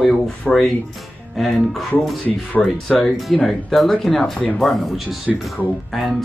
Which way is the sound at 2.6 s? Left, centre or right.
Left.